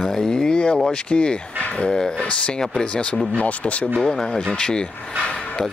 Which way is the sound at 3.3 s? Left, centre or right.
Left.